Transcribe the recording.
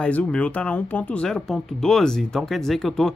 Mas o meu tá na 1.0.12, então quer dizer que eu tô